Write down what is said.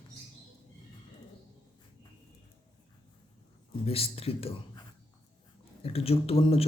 বিস্তৃত। একটু যুক্তবর্ণ।